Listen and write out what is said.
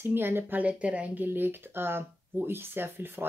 Sie mir eine Palette reingelegt, wo ich sehr viel Freude